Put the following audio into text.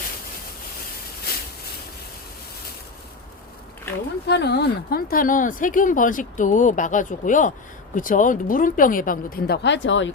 훈타는 세균 번식도 막아주고요. 그쵸? 무름병 예방도 된다고 하죠.